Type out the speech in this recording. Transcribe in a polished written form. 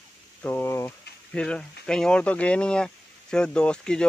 तो फिर कहीं और तो गए नहीं हैं, सिर्फ दोस्त की जो।